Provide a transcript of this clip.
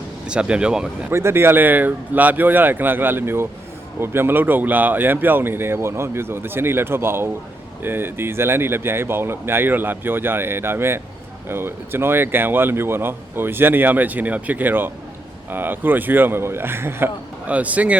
တခြားပြန်ပြောပါမယ်ခင်ဗျ။ပရိသတ်တွေကလည်းလာပြောကြတယ်ခဏခဏလည်းမျိုးဟိုပြန်မလုပ်တော့ဘူးလားအရမ်းပျောက်နေတယ်ပေါ့နော်မျိုးစုံသီချင်းတွေလည်းထွက်ပါဦးအဲဒီဇာတ်လမ်းတွေလည်းပြန်ရေးပါဦးလို့အများကြီးတော့လာပြောကြတယ်ဒါပေမဲ့ဟိုကျွန်တော်ရဲ့ကံကအဲ့လိုမျိုးပေါ့နော်ဟိုရပ်နေရမယ့်အခြေအနေမှာဖြစ်ခဲ့တော့အခုတော့ရွှေ့ရမယ်ပေါ့ဗျာ။အဲ single။